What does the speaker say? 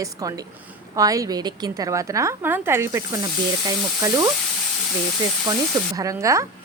వేసుకోండి. ఆయిల్ వేడెక్కిన తర్వాత మనం తరిగి పెట్టుకున్న బీరకాయ ముక్కలు వేసేసుకొని శుభ్రంగా.